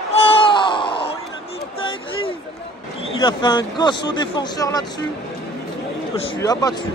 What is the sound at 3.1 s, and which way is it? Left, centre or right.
Speech, centre.